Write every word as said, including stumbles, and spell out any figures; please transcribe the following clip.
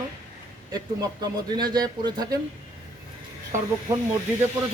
একটু মক্কা মদিনায় যায় পড়ে থাকেন, সর্বক্ষণ মসজিদে পড়ে।